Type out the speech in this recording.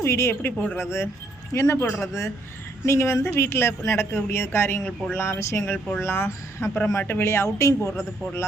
Video எப்படி போடுறது, என்ன போடுறது? நீங்கள் வந்து வீட்டில் நடக்கக்கூடிய காரியங்கள் போடலாம், விஷயங்கள் போடலாம், அப்புறமாட்டு வெளியே அவுட்டிங் போடுறது போடலாம்.